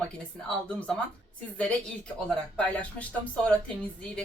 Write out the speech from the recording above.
Makinesini aldığım zaman sizlere ilk olarak paylaşmıştım. Sonra temizliği ve